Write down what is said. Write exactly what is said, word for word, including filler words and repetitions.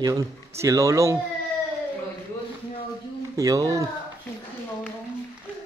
Yun, si Lolong. Yun.